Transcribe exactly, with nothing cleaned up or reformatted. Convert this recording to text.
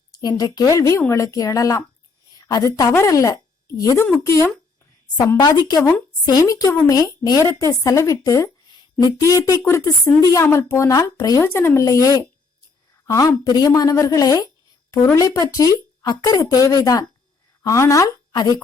என்ற கேள்வி உங்களுக்கு எழலாம். அது தவறல்ல. எது முக்கியம்? சம்பாதிக்கவும் சேமிக்கவுமே நேரத்தை செலவிட்டு நித்தியத்தை குறித்து சிந்தியாமல் போனால் பிரயோஜனமில்லையே. ஆம் பிரியமானவர்களே, பொருளை பற்றி அக்கறை தேவைதான். ஆனால் அதை